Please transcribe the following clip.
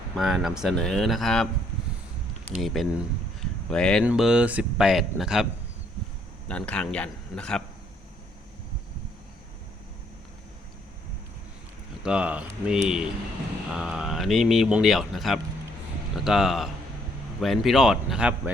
มานำเสนอนะครับ นี่เป็น แหวนเบอร์ 18 นะครับ ด้านข้างยันนะครับ แล้วก็มี อันนี้มีวงเดียวนะครับ แล้วก็ แหวนพิรอดนะครับ